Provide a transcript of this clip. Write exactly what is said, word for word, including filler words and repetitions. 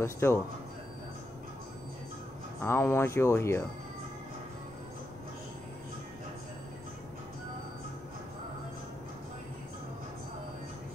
But still, I don't want you over here.